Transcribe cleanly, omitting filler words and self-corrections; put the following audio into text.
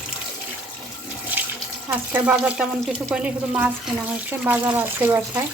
আজকের বাজার তেমন কিছু করিনি, শুধু মাছ কেনা হয়েছে, বাজার আছে বাসায়।